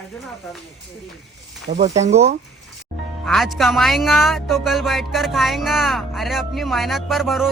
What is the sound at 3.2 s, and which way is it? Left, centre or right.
Speech, centre.